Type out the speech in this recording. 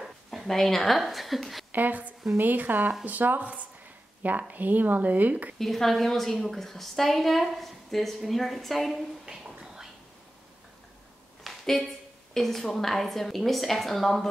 Bijna. Echt mega zacht. Ja, helemaal leuk. Jullie gaan ook helemaal zien hoe ik het ga stylen. Dus ik ben heel erg excited. Kijk hoe mooi. Dit is het volgende item. Ik miste echt een lamp.